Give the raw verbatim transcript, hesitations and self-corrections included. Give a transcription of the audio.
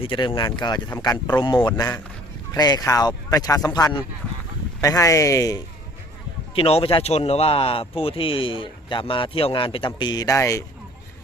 ที่จะเริ่มงานก็จะทำการโปรโมทนะฮะแพร่ข่าวประชาสัมพันธ์ ไปให้ พี่น้องประชาชนหรือว่าผู้ที่จะมาเที่ยวงานประจำปีได้